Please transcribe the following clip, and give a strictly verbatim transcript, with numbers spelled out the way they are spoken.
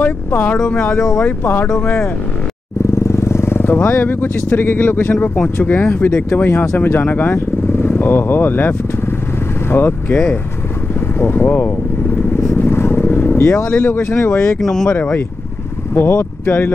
भाई पहाड़ों में आ जाओ भाई, पहाड़ों में। तो भाई अभी कुछ इस तरीके की लोकेशन पे पहुंच चुके हैं। अभी देखते हैं भाई यहाँ से हमें जाना कहाँ है। ओहो लेफ्ट, ओके। ओहो ये वाली लोकेशन है भाई एक नंबर है भाई, बहुत प्यारी।